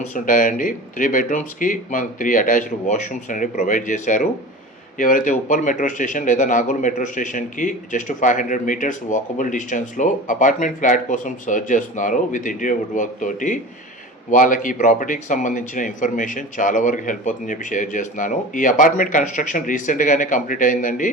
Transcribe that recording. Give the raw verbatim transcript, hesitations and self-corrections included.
ఉంటాయండి. త్రీ బెడ్రూమ్స్కి మనకు three attached washrooms అనేవి ప్రొవైడ్ చేశారు. ఎవరైతే ఉప్పల్ మెట్రో స్టేషన్ లేదా నాగోల్ మెట్రో స్టేషన్కి just five hundred meters walkable డిస్టెన్స్లో అపార్ట్మెంట్ ఫ్లాట్ కోసం సర్చ్ చేస్తున్నారో with interior wood work తోటి, వాళ్ళకి ఈ ప్రాపర్టీకి సంబంధించిన ఇన్ఫర్మేషన్ చాలా వరకు హెల్ప్ అవుతుందని చెప్పి షేర్ చేస్తున్నాను. ఈ అపార్ట్మెంట్ కన్స్ట్రక్షన్ రీసెంట్గానే కంప్లీట్ అయిందండి.